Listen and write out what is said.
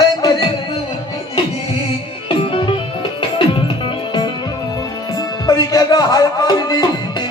મારી મારી કે હાય મારી.